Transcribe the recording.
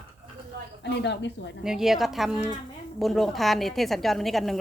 อันนี้ดอกนี่สวยนะ นิวเยียก็ทำบุญโรงทานในเทศสัญจรวันนี้กัน